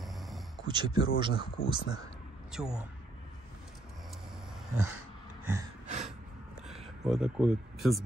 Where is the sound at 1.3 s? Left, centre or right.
Left.